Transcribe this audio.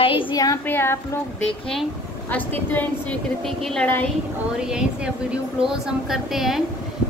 Guys यहाँ पे आप लोग देखें अस्तित्व एवं स्वीकृति की लड़ाई, और यहीं से अब वीडियो क्लोज हम करते हैं।